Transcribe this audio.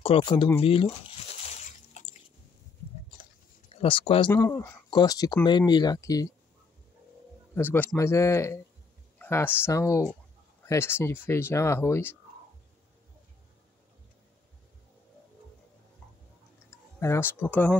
Colocando milho. Elas quase não gostam de comer milho aqui. Elas gostam mais é ração ou resto assim de feijão, arroz. Mas aos poucos elas vão